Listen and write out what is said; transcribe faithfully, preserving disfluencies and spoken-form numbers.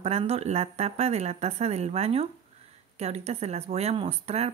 Comprando la tapa de la taza del baño, que ahorita se las voy a mostrar.